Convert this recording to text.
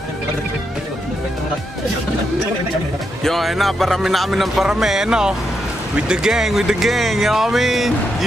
Yo, ayun na, parami namin ng parami, no? With the gang, you know what I mean?